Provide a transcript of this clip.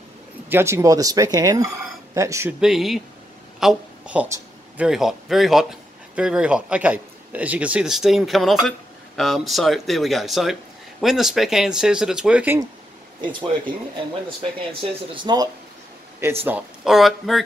Judging by the Specan, that should be, oh, hot. Very hot, very hot, very, very hot. Okay, as you can see, the steam coming off it. So there we go. So when the Specan says that it's working, it's working. And when the Specan says that it's not, it's not. All right, Merry